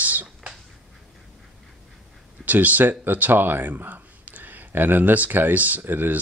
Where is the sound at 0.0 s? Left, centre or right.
Right.